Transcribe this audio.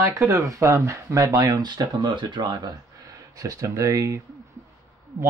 I could have made my own stepper motor driver system. The